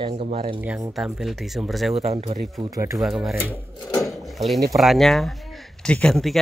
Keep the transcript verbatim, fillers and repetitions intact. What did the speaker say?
Yang kemarin yang tampil di Sumbersewu tahun dua ribu dua puluh dua kemarin. Kali ini perannya digantikan.